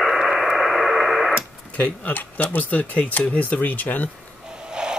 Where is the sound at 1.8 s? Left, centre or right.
Left.